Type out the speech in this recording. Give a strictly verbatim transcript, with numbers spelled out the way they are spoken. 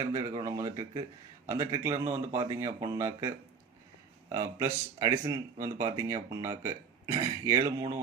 இருந்து எடுக்கிறோம் நம்ம அந்த ட்ரிக்கு. அந்த ட்ரிக்லேருந்து வந்து பார்த்தீங்க அப்படின்னாக்க, ப்ளஸ் அடிஷன் வந்து பார்த்தீங்க அப்படின்னாக்க ஏழு மூணு.